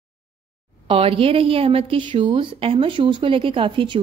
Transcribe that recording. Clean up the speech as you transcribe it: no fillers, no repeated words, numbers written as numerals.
और ये रही अहमद की शूज़। अहमद शूज़ को लेके काफ़ी।